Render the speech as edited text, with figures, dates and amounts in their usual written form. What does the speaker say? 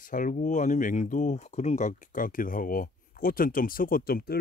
살구 아니면 앵두 그런 것 같기도 하고, 꽃은 좀 쓰고 좀